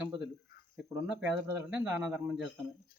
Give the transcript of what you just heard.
సంపదలు ఇక్కడున్న పేద ప్రజలకు నేను దాన ధర్మం చేస్తాను.